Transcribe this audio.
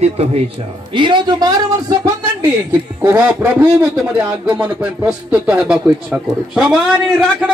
ହେଇଯାଅ। ఈ రోజు మారు మనసు పొందండి. କୁହ, ପ୍ରଭୁ, ମୁଁ ତୁମରି ଆଗମନ ପାଇଁ ପ୍ରସ୍ତୁତ ହେବାକୁ ଇଚ୍ଛା କରୁଛି। ప్రభా, నీ రాకడ.